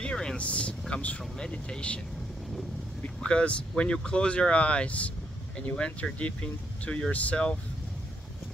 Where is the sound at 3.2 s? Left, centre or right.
Centre.